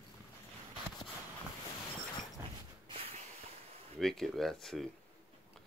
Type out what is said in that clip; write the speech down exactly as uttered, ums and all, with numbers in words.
Wicked rat suit.